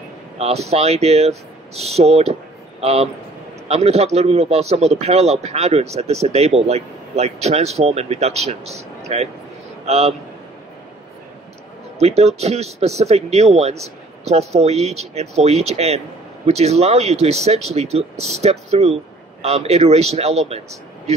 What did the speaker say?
Find if, sort. I'm going to talk a little bit about some of the parallel patterns that this enabled, like transform and reductions. Okay. We built two specific new ones called for each and for each n, which allow you to essentially to step through iteration elements.